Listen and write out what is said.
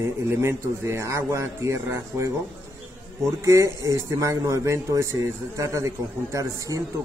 Elementos de agua, tierra, fuego, porque este magno evento se trata de conjuntar